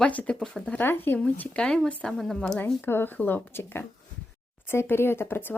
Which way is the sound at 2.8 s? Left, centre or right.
Left.